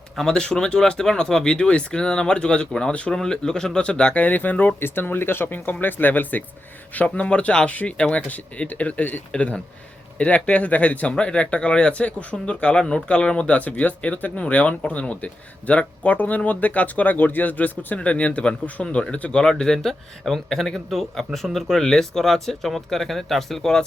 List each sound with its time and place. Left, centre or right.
0.3 s speech: centre; by 6.4 s left
7.1 s speech: left
18.0 s speech: left; by 23.8 s centre